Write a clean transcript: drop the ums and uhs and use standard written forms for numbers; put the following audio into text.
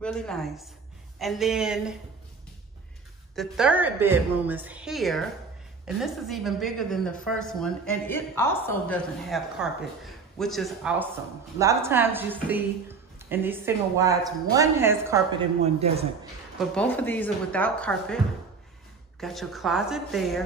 Really nice. And then the third bedroom is here, and this is even bigger than the first one, and it also doesn't have carpet, which is awesome. A lot of times you see in these Singlewides, one has carpet and one doesn't, but both of these are without carpet. Got your closet there.